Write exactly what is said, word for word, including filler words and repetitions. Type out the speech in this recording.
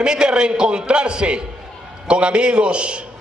Permite reencontrarse con amigos.